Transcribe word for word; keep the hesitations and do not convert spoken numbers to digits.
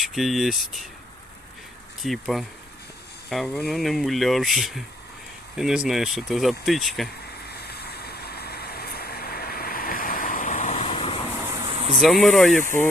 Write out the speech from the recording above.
Есть. Типа. А воно не муляж. Я не знаю, що це за птичка. Замирає по.